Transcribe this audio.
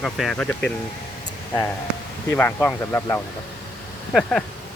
กาแฟก็จะเป็น ที่วางกล้องสำหรับเรานะครับ